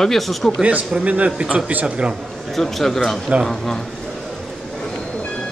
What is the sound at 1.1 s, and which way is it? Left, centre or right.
Speech, right.